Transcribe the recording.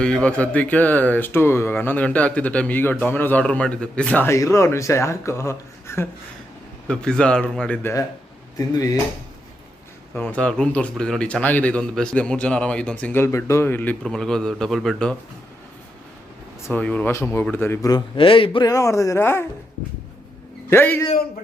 ಇವಾಗ ಸದ್ಯಕ್ಕೆ ಎಷ್ಟು, ಇವಾಗ 11 ಗಂಟೆ ಆಗ್ತಿದೆ ಟೈಮ್. ಈಗ ಡಾಮಿನೋಸ್ ಆರ್ಡರ್ ಮಾಡಿದ್ದೆ ಪಿಜ್ಜಾ. ಇರೋ ಒಂದು ನಿಮಿಷ, ಯಾಕೋ? ಪಿಜ್ಜಾ ಆರ್ಡರ್ ಮಾಡಿದ್ದೆ, ತಿಂದ್ವಿ. ಸೊ ಒಂದ್ಸಲ ರೂಮ್ ತೋರಿಸ್ಬಿಟ್ಟಿದ್ದೆ ನೋಡಿ, ಚೆನ್ನಾಗಿದೆ. ಇದೊಂದು ಬೆಸ್ಟ್ ಇದೆ, ಮೂರು ಜನ ಆರಾಮಾಗಿ. ಇದೊಂದು ಸಿಂಗಲ್ ಬೆಡ್ಡು, ಇಲ್ಲಿ ಇಬ್ಬರು ಮಲಗೋದು double bed. So ಇವ್ರು ವಾಶ್ರೂಮ್ಗೆ ಹೋಗ್ಬಿಡ್ತಾರೆ ಇಬ್ಬರು. ಏ, ಇಬ್ಬರು ಏನೋ ಮಾಡ್ತಾ ಇದ್ದೀರಾ? ಏ, ಇದೆ.